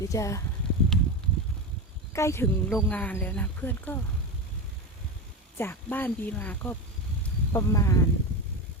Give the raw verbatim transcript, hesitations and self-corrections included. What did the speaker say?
ดี๋ยวจะ ใกล้ถึงโรงงานแล้วนะเพื่อนก็ จากบ้านบีมาก็ ประมาณ